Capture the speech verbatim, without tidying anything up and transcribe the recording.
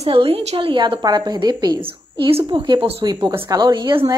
Excelente aliado para perder peso. Isso porque possui poucas calorias, né?